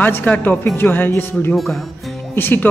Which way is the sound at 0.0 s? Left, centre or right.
Left.